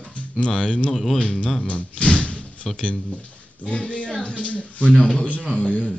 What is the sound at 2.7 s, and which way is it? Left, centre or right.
Speech, left.